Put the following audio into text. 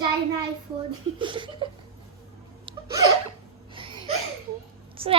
China iPhone.